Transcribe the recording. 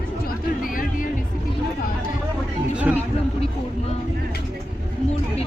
যত rare rare রেসিপিগুলো পাওয়া যায়, বিক্রমপুরি কোরমা, মোর।